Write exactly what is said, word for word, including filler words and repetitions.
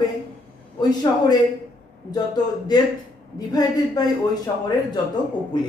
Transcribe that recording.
ওই শহরের যত death divided by ওই শহরের যত পপুলেশন।